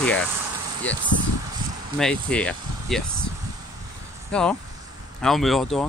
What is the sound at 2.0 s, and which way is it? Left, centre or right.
Speech, centre.